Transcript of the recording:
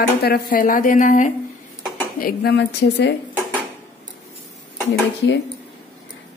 चारों तरफ फैला देना है एकदम अच्छे से। ये देखिए।